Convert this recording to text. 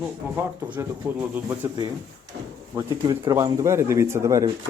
Ну, по факту вже доходило до 20. Бо тільки відкриваємо двері, дивіться, двері відкриваємо.